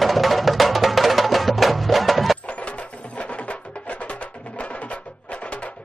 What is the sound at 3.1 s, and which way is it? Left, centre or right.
Music, left.